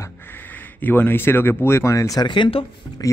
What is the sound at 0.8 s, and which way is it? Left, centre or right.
Speech, left.